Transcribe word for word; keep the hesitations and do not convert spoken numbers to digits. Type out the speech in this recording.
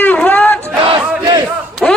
Want Justice.